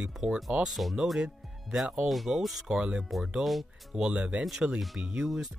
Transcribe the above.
Report also noted that although Scarlett Bordeaux will eventually be used